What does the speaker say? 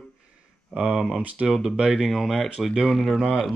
I'm still debating on actually doing it or not.